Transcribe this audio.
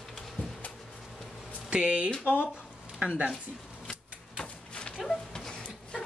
Tail up and dancing. Come on.